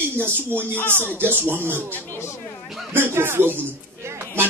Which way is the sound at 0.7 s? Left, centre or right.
Left.